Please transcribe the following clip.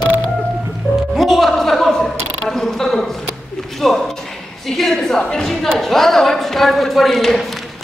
Ну вот, познакомься. А ты уже познакомился. Что, стихи написал? Я читай. Да, давай почитаю твое творение.